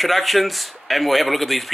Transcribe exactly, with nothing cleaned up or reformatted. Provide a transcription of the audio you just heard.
Introductions, and we'll have a look at these.